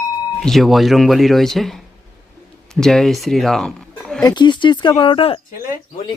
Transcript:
এই যে বজরংবলী রয়েছে, জয় শ্রীরাম। এ কিস চিজ কা পরোটা?